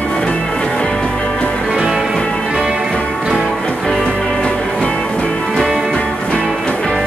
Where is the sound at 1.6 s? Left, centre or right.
Centre.